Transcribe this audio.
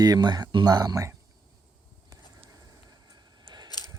Нами.